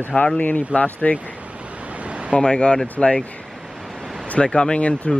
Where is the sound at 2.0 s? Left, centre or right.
Right.